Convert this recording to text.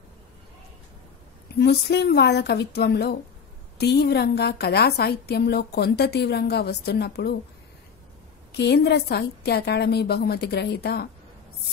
ముస్లిం వాద కవిత్వంలో తీవ్రంగా, కథా సాహిత్యంలో కొంత తీవ్రంగా వస్తున్నప్పుడు కేంద్ర సాహిత్య అకాడమీ బహుమతి గ్రహీత.